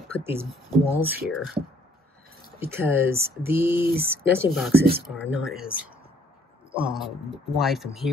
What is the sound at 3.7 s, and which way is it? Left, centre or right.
Speech, right.